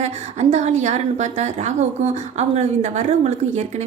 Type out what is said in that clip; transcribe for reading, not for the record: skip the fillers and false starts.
அந்த ஆள் யாருன்னு பார்த்தா ராகவுக்கும் அவங்க இந்த வர்றவங்களுக்கும் ஏற்கனவே.